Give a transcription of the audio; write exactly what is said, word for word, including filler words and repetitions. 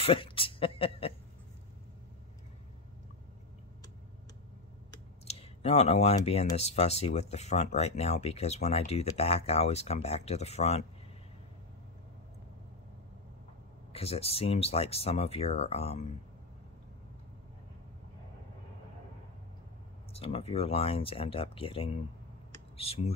Perfect. I don't know why I'm being this fussy with the front right now, because when I do the back, I always come back to the front, because it seems like some of your, um, some of your lines end up getting smooshed.